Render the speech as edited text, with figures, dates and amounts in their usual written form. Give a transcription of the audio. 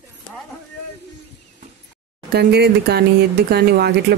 గంగిరెద్దు కానీ ఎద్దు కానీ వాకిట్లో.